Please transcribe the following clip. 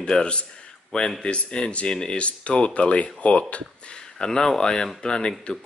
When this engine is totally hot. And now I am planning to